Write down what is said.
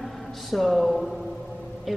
So